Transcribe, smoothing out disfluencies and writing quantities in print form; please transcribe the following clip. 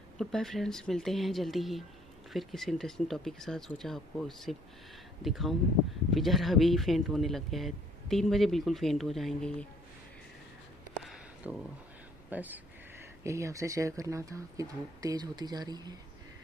Good bye friends, मिलते हैं जल्दी ही फिर किसी इंटरेस्टिंग टॉपिक के साथ। सोचा आपको इससे दिखाऊं, बेचारा अभी फेंट होने लग गया है, 3 बजे बिल्कुल फेंट हो जाएंगे ये। तो बस यही आपसे शेयर करना था कि धूप तेज़ होती जा रही है।